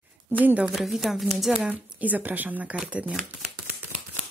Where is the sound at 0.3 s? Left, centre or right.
Right.